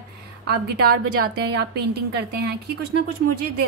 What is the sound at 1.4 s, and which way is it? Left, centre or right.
Speech, right.